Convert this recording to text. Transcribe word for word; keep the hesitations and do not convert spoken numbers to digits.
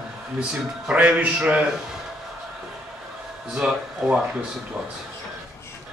Mislim, previše za ovakve situacije.